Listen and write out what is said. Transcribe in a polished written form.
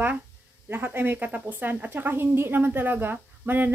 Lahat ay may katapusan. At saka hindi naman talaga.